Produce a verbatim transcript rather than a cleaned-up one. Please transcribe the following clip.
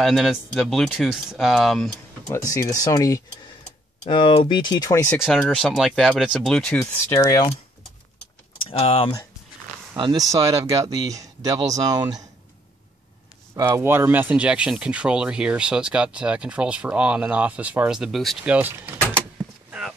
And then it's the Bluetooth, um, let's see, the Sony oh, B T twenty-six hundred or something like that, but it's a Bluetooth stereo. Um, on this side, I've got the Devil's Own uh, water meth injection controller here, so it's got uh, controls for on and off as far as the boost goes.